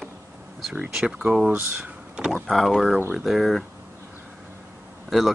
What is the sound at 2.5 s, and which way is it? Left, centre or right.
Speech, centre.